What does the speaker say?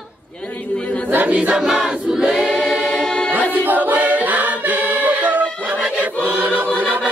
Yani wena Nzambi za mazulu e, mpasi vo bwela mpe, kwa bakefulu kuna